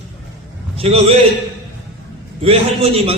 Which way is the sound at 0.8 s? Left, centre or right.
Right.